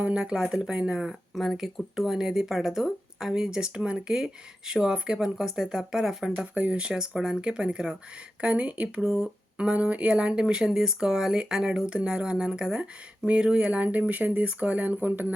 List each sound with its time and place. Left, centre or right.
0.0 s speech: right
1.4 s speech: centre
6.4 s speech: right